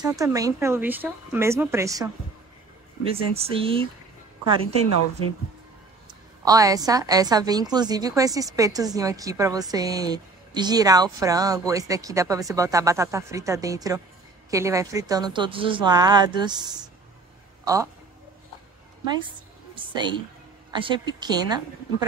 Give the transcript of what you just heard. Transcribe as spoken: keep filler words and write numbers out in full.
Essa também, pelo visto, mesmo preço. duzentos e quarenta e nove. Ó, essa, essa vem inclusive com esse espetozinho aqui pra você girar o frango. Esse daqui dá pra você botar batata frita dentro, que ele vai fritando todos os lados. Ó. Mas, não sei. Achei pequena.